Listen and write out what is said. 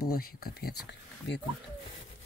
Лохи капец бегают.